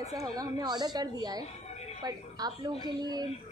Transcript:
ऐसा होगा, हमने ऑर्डर कर दिया है, बट आप लोगों के लिए।